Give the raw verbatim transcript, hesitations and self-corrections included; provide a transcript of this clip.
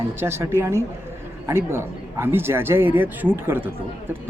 त्यांच्यासाठी आणि आणि ब- आम्ही ज्या ज्या एरियात शूट करत होतो तर.